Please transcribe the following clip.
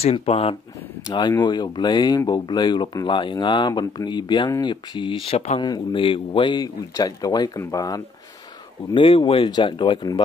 Sin pat ai ngoi o blei bo blei ulo pen la yanga ban pen i biang ye phi shapang une wei u jai dawai kan bat une wei jai dawai kan.